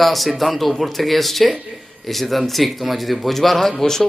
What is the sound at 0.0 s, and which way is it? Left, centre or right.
A man's voice, centre.